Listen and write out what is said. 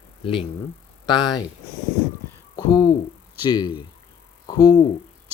หลิงใต้ คู่จื่อ คู่